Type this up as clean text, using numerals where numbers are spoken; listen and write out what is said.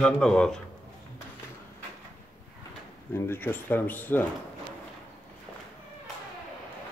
Da var. İndi göstərim sizə.